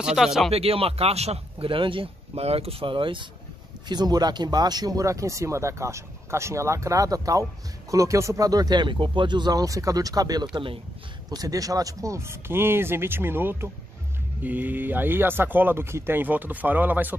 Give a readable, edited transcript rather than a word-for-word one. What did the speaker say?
Situação. Eu peguei uma caixa grande, maior que os faróis, fiz um buraco embaixo e um buraco em cima da caixa. Caixinha lacrada, tal. Coloquei o soprador térmico, ou pode usar um secador de cabelo também. Você deixa lá tipo uns 15, 20 minutos. E aí a sacola do que tem em volta do farol, ela vai soltar.